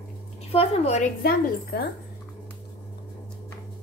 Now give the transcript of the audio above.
First நம்ம ஒரு எக்ஸாம்பிளுக்கு.